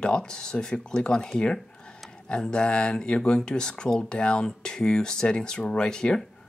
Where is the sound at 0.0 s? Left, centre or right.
Centre.